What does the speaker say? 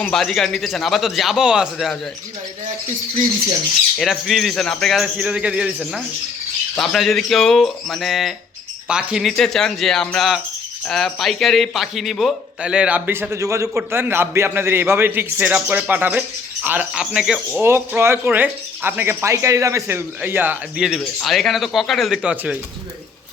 বাজিকার নিতে চান, আবার তো যাবাও আছে দেখা যায়। জি ভাই, এটা এক পিস ফ্রি দিছি আমি। এটা ফ্রি দিচ্ছেন, আপনার কাছে ছিল দিকে দিয়ে দিচ্ছেন না? তো আপনার যদি কেউ মানে পাখি নিতে চান যে আমরা পাইকারি পাখি নিব, তাহলে রাব্বির সাথে যোগাযোগ করতে পারেন। রাব্বি আপনাদের এভাবেই ঠিক সেট আপ করে পাঠাবে, আর আপনাকে ও ক্রয় করে আপনাকে পাইকারি দামে সেল ইয়া দিয়ে দেবে। আর এখানে তো ককাটেল দেখতে পাচ্ছি ভাই। জি ভাই।